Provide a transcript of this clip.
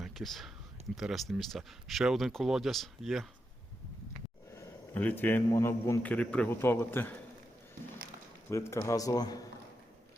Якісь інтересні місця. Ще один колодязь є. Глітвейн можна в бункері приготувати. Плитка газова.